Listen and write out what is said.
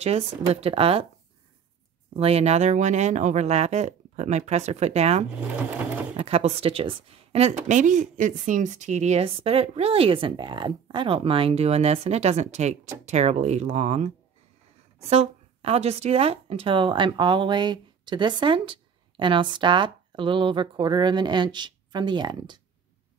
Lift it up, lay another one in, overlap it, put my presser foot down, a couple stitches. And maybe it seems tedious, but it really isn't bad. I don't mind doing this, and it doesn't take terribly long. So I'll just do that until I'm all the way to this end, and I'll stop a little over 1/4 of an inch from the end.